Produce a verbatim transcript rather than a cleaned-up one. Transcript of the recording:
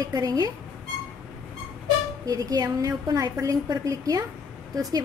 करेंगे। ये देखिए, हमने ओपन हाइपरलिंक पर क्लिक किया तो उसके।